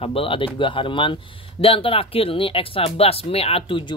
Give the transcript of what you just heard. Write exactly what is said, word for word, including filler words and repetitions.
Kabel, ada juga Harman, dan terakhir nih Extra Bass M A tujuh.